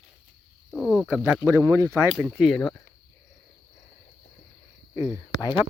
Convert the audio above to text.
โอ้กับดักบ่ได้ modify เป็นซี่เนาะ เออไปครับ